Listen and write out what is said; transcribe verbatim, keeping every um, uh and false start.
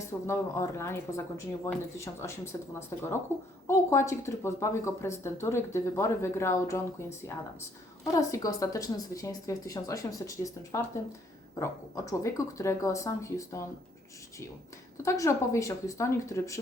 W Nowym Orleanie po zakończeniu wojny tysiąc osiemset dwunastego roku, o układzie, który pozbawił go prezydentury, gdy wybory wygrał John Quincy Adams, oraz jego ostatecznym zwycięstwie w tysiąc osiemset trzydziestym czwartym roku, o człowieku, którego Sam Houston czcił. To także opowieść o Houstonie, który przy